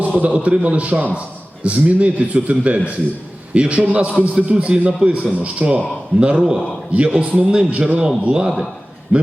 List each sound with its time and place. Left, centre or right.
0.2 s a man's voice: right